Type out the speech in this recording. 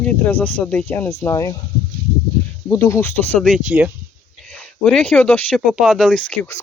Треба засадити, я не знаю. Буду густо садити її. Орехи одо ще попадали з.